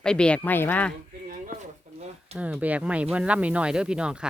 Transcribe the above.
ไปแบกไม้มา เออแบกไม้บนลำหน่อยๆเด้อพี่น้องค่ะ